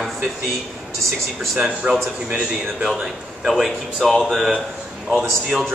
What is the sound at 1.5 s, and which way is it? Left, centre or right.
Speech, centre.